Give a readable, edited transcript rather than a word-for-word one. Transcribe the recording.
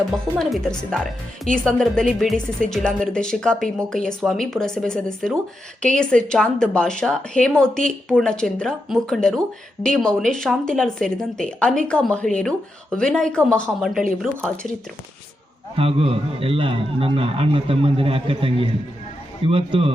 ಬಹುಮಾನ ವಿತರಿಸಿದ್ದಾರೆ. ಈ ಸಂದರ್ಭದಲ್ಲಿ ಬಿಡಿಸಿಸಿ ಜಿಲ್ಲಾ ನಿರ್ದೇಶಕ ಪಿ ಮೂಕಯ್ಯ ಸ್ವಾಮಿ, ಪುರಸಭೆ ಸದಸ್ಯರು ಕೆಎಸ್ ಚಾಂದ್ ಬಾಷಾ, ಹೇಮಾವತಿ ಪೂರ್ಣಚಂದ್ರ, ಮುಖಂಡರು ಡಿ ಮೌನೇಶ್, ಶಾಂತಿಲಾಲ್ ಸೇರಿದಂತೆ ಅನೇಕ ಮಹಿಳೆಯರು, ವಿನಾಯಕ ಮಹಾಮಂಡಳಿಯವರು ಹಾಜರಿದ್ದರು. ಹಾಗೂ ಎಲ್ಲ ನನ್ನ ಅಣ್ಣ ತಮ್ಮಂದಿರೇ, ಅಕ್ಕ ತಂಗಿಯರು, ಇವತ್ತು.